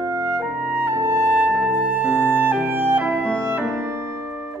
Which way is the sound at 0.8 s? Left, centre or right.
Right.